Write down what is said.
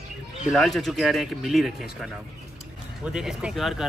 बिलाल चाचू कह रहे हैं कि मिली रखें इसका नाम। वो देख, इसको प्यार कर।